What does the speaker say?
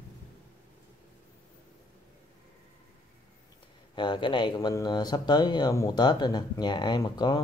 Cái này mình sắp tới mùa Tết rồi nè, nhà ai mà có.